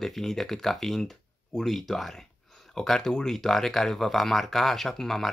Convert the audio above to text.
Defini decât ca fiind uluitoare. O carte uluitoare care vă va marca așa cum m-a marcat.